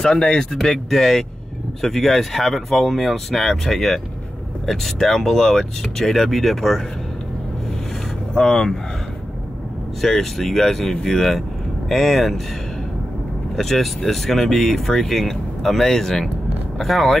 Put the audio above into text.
Sunday is the big day, so if you guys haven't followed me on Snapchat yet, it's down below. It's JW Dipper. Seriously, you guys need to do that. And it's gonna be freaking amazing. I kind of like